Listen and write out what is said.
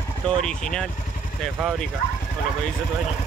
Todo original de fábrica, por lo que dice el dueño.